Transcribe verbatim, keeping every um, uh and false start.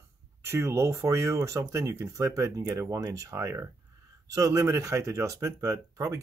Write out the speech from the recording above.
too low for you or something, you can flip it and get it one inch higher. So limited height adjustment, but probably